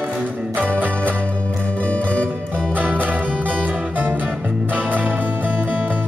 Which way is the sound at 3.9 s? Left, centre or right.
Right.